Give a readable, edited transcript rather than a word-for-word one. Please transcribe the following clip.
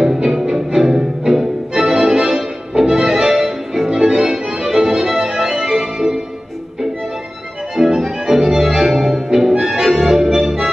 (no speech)